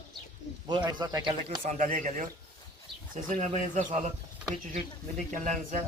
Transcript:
Bu tekerlekli sandalye geliyor. Sizin emeğinize sağlık. Küçücük minik ellerinize.